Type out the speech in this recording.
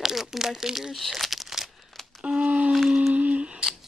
Got it open by fingers.